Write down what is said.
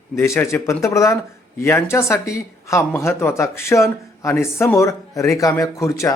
देशाचे पंतप्रधान यांच्यासाठी हा महत्त्वाचा क्षण आणि समोर रिकाम्या खुर्च्या.